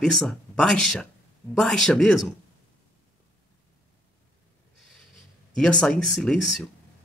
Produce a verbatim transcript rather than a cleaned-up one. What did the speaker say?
Cabeça baixa, baixa mesmo. Ia sair em silêncio.